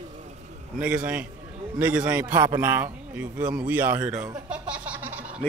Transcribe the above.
Niggas ain't popping out. You feel me? We out here though.